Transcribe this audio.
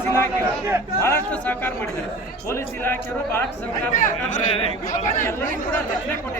ಇಲಾಖೆಯವರು ಬಹಳಷ್ಟು ಸಹಕಾರ ಮಾಡಿದ್ದಾರೆ. ಪೊಲೀಸ್ ಇಲಾಖೆಯವರು ಬಹಳಷ್ಟು ಸಹಕಾರ ಮಾಡಿದ್ದಾರೆ. ಎಲ್ಲರಿಗೂ ಕೂಡ ರಕ್ಷಣೆ ಕೊಟ್ಟಿದ್ದಾರೆ.